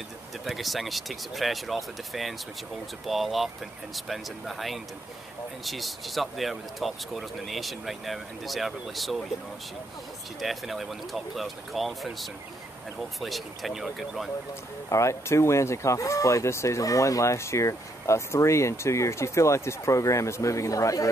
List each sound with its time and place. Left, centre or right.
0.5 s speech: centre
10.4 s speech: centre
14.9 s speech: left